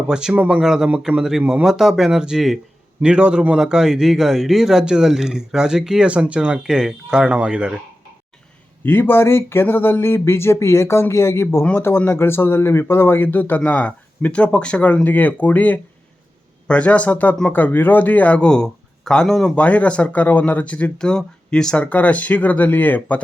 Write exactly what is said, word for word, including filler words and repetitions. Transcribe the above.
ಪಶ್ಚಿಮ ಬಂಗಾಳದ ಮುಖ್ಯಮಂತ್ರಿ ಮಮತಾ ಬ್ಯಾನರ್ಜಿ ನೀಡೋದ್ರ ಮೂಲಕ ಇದೀಗ ಇಡೀ ರಾಜ್ಯದಲ್ಲಿ ರಾಜಕೀಯ ಸಂಚಲನಕ್ಕೆ ಕಾರಣವಾಗಿದ್ದಾರೆ. ಈ ಬಾರಿ ಕೇಂದ್ರದಲ್ಲಿ ಬಿಜೆಪಿ ಏಕಾಂಗಿಯಾಗಿ ಬಹುಮತವನ್ನು ಗಳಿಸೋದ್ರಲ್ಲಿ ವಿಫಲವಾಗಿದ್ದು, ತನ್ನ ಮಿತ್ರ ಪಕ್ಷಗಳೊಂದಿಗೆ ಕೂಡಿ ಪ್ರಜಾಸತ್ತಾತ್ಮಕ ವಿರೋಧಿ ಹಾಗೂ ಕಾನೂನು ಬಾಹಿರ ಸರ್ಕಾರವನ್ನು ರಚಿಸಿದ್ದು, ಈ ಸರ್ಕಾರ ಶೀಘ್ರದಲ್ಲಿಯೇ ಪತನ.